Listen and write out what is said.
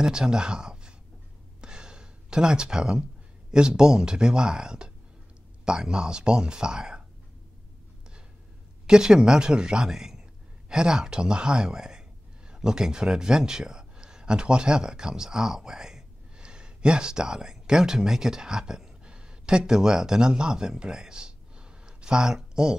Minute and a half. Tonight's poem is Born to be Wild by Mars Bonfire. Get your motor running, head out on the highway, looking for adventure and whatever comes our way. Yes, darling, go to make it happen. Take the world in a love embrace. Fire all.